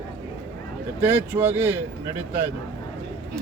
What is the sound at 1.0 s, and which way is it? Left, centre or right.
Speech, centre.